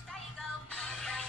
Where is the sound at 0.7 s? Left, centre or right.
Centre.